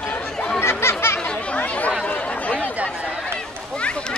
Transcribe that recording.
몰리잖아요.